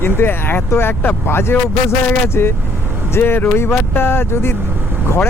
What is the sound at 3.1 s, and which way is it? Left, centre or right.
Speech, left.